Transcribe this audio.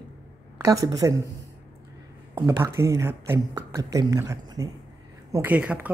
90%คนมาพักที่นี่นะครับ เต็มเกือบเต็มนะครับวันนี้ โอเคครับ